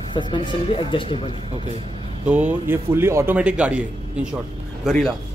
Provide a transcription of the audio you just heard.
Suspension भी adjustable है। Okay, तो ये फुल्ली ऑटोमेटिक गाड़ी है इन शॉर्ट, गरिला।